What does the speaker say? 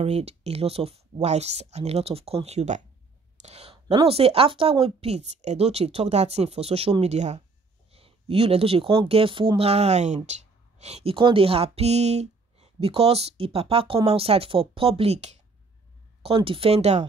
Married a lot of wives and a lot of concubines. Now, no say after when Pete Edochie talk that thing for social media, Yul Edochie can't get full mind. He can't dey happy because he papa come outside for public, can't defend am.